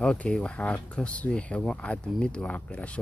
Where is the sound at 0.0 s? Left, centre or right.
Centre.